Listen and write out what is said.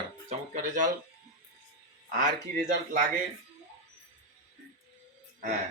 চমৎকার রেজাল্ট। আর কি রেজাল্ট লাগে? হ্যাঁ।